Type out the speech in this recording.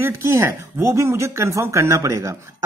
की है वो भी मुझे कंफर्म करना पड़ेगा।